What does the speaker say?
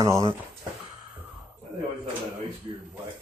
On it. Why do they always have that ice beer in black?